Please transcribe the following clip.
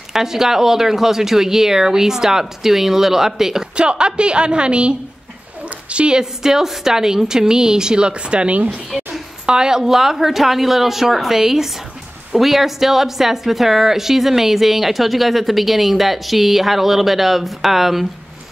As she got older and closer to a year, we stopped doing a little update. So update on Honey. She is still stunning. To me, she looks stunning. I love her tiny little short face. We are still obsessed with her. She's amazing. I told you guys at the beginning that she had a little bit of